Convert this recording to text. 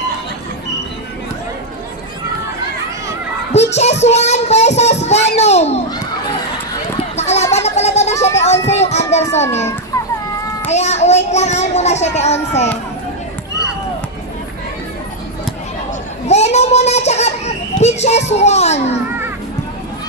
Beaches 1 versus Venom. Nakalaban na pala to ng 7-11 yung Anderson eh. Kaya wait lang muna 7-11. Venom muna tsaka Beaches 1.